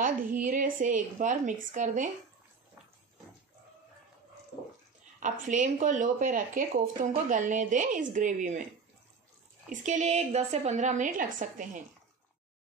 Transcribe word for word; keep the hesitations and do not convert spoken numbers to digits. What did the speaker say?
धीरे से एक बार मिक्स कर दें। अब फ्लेम को लो पे रख के कोफ्तों को गलने दें इस ग्रेवी में। इसके लिए एक दस से पंद्रह मिनट लग सकते हैं।